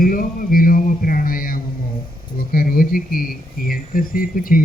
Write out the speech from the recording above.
అనులోమ విలోమ ప్రాణాయామము ఒక రోజుకి ఎంతసేపు?